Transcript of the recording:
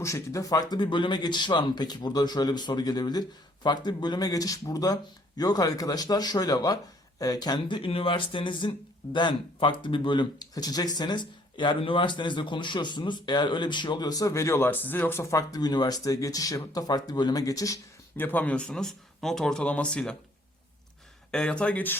Bu şekilde. Farklı bir bölüme geçiş var mı peki? Burada şöyle bir soru gelebilir. Farklı bir bölüme geçiş burada yok arkadaşlar. Şöyle var. Kendi üniversitenizden farklı bir bölüm seçecekseniz, eğer üniversitenizde konuşuyorsunuz, eğer öyle bir şey oluyorsa veriyorlar size. Yoksa farklı bir üniversiteye geçiş yapıp da farklı bölüme geçiş yapamıyorsunuz not ortalamasıyla. Yatay geçiş.